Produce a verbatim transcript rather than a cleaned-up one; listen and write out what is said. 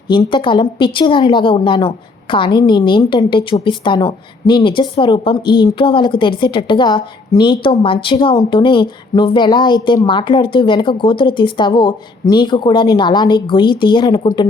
ఇంతకాలం పిచ్చిదానిలాగా ఉన్నాను, కానీ నేనేంటంటే చూపిస్తాను. నీ నిజస్వరూపం ఈ ఇంట్లో వాళ్ళకు తెలిసేటట్టుగా నీతో మంచిగా ఉంటూనే నువ్వెలా అయితే మాట్లాడుతూ వెనక గోతులు తీస్తావో నీకు కూడా నేను అలానే గొయ్యి తీయాలనుకుంటున్నాను.